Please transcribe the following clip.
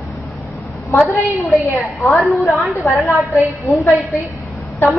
மதுரையினுடைய 600 ஆண்டு வரலாற்றை முன்வைத்து.